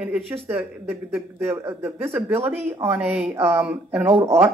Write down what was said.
And it's just the visibility on an old